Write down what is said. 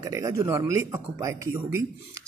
करेगा जो normally occupy की होगी।